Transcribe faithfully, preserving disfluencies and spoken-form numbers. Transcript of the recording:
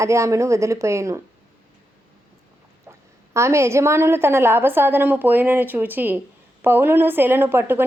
అది ఆమెను వదిలిపోయెను. ఆమె యజమానులు తన లాభసాధనము పోయెనని చూచి పౌలును సీలను పట్టుకుని.